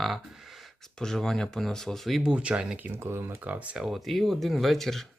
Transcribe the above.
споживання по насосу. І був чайник інколи вмикався. От. І один вечір.